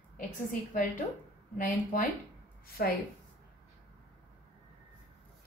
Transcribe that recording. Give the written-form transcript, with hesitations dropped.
X is equal to 9.5.